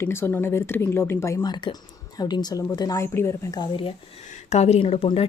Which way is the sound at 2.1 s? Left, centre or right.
Left.